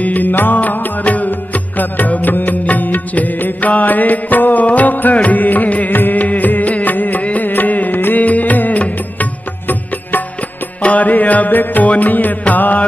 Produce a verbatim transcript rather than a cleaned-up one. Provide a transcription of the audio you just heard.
नार कदम नीचे काए को खड़ी। अरे अब कोनी था।